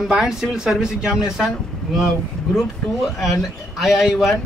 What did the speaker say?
Combined Civil Service Examination Group 2 and II1।